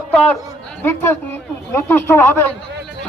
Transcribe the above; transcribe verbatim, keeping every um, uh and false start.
তার নির্দিষ্টভাবে।